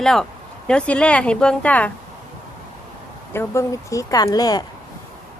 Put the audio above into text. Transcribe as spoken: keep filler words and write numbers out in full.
แล้ว เดี๋ยวสิแล่ให้เบิ่งจ้า เดี๋ยวเบิ่งวิธีการแล่